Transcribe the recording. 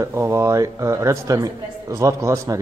Recite mi, Zlatko Hasner.